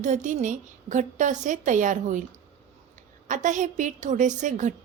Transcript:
पद्धतीने घट्ट असे तयार होईल. आता हे पीठ थोडेसे घट्ट.